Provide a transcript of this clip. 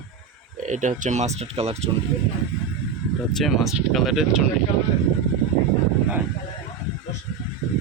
এটা হচ্ছে mustard colour Chundi, এটা হচ্ছে মাস্টার্ড কালারের চুন্ডি। হ্যাঁ।